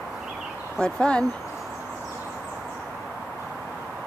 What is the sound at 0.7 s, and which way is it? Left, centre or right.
Speech, centre.